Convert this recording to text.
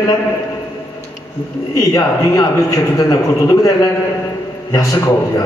İyi ya, dünya bir kötüden de kurtuldu mu derler. Yazık oldu ya.